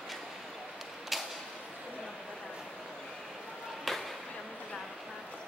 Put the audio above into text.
Hindi na ako. Hindi mo salamat ha.